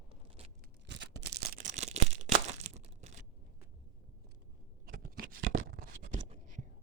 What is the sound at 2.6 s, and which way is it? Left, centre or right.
Crumpling, right.